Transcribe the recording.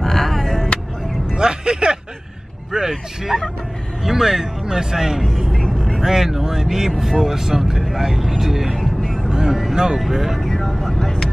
Bye. Bruh, shit. You must ain't ran the one knee before or something. Like, you just, I don't know, bruh.